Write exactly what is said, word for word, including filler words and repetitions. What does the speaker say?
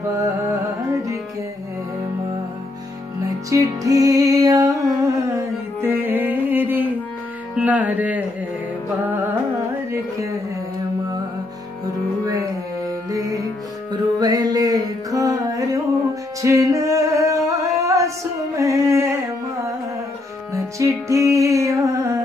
बार के माँ, न चिट्ठी आई तेरी न रे बार के माँ। रुवेले रुवेले खारियों छिन आंसू में माँ, न चिट्ठी।